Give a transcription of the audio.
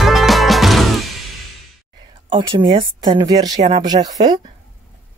O czym jest ten wiersz Jana Brzechwy?